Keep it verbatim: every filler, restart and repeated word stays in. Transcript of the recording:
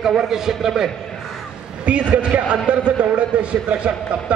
Cover के क्षेत्र में तीस गज के अंदर से दौड़े थे क्षेत्ररक्षक तब तक।